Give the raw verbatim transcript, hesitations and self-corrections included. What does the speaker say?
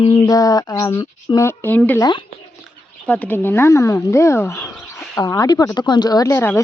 இந்த மே எண்டில் பார்த்துட்டிங்கன்னா நம்ம வந்து ஆடிப்பட்டத்தை கொஞ்சம் ஏர்லியராகவே.